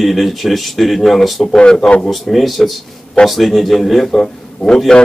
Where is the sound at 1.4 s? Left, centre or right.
Centre.